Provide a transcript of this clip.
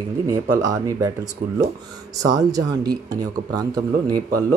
జరిగింది. Nepal army battle స్కూల్లో సాల్జాండి అనే ఒక ప్రాంతంలో నేపాల్లో.